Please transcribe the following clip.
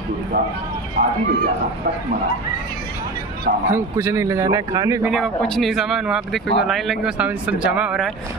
कुछ नहीं ले जाना है, खाने पीने का कुछ नहीं सामान। वहाँ पे देखो जो लाइन लगी वो सामान सब जमा हो रहा है।